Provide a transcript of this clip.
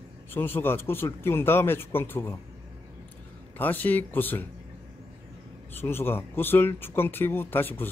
순수가 구슬 끼운 다음에 축광 튜브, 다시 구슬, 순수가 구슬, 축광 튜브, 다시 구슬.